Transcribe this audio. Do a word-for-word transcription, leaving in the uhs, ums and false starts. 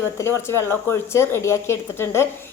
പരുവത്തിൽ കുറച്ച് വെള്ളമൊക്കെ ഒഴിച്ച് റെഡിയാക്കി എടുത്തിട്ടുണ്ട്.